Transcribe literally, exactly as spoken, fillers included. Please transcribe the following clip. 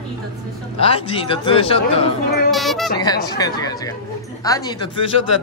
アニーとツーショット。違う違う違う違う。アニーとツーショット。